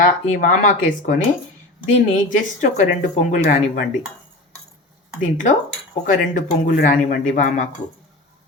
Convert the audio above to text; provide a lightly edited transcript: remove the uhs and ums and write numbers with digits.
ఈ వామాకు వేసుకొని దీన్ని జస్ట్ ఒక 2 పొంగులు రానివ్వండి. దీంట్లో ఒక 2 పొంగులు రానివ్వండి వామాకు.